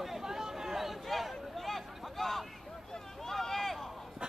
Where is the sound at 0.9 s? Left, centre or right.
Centre.